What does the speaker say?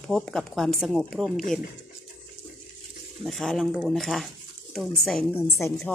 พบกับความสงบร่มเย็น นะคะ ลองดูนะคะต้นแสงเงินแสงทอง